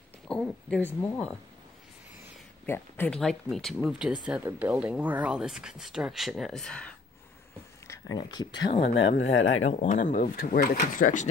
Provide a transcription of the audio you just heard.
Oh, there's more. Yeah, they'd like me to move to this other building where all this construction is. And I keep telling them that I don't want to move to where the construction